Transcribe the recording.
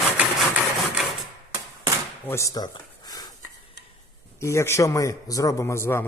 Ось так. І якщо ми зробимо з вами